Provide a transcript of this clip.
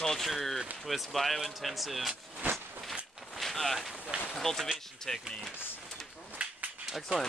Culture with biointensive cultivation techniques. Excellent.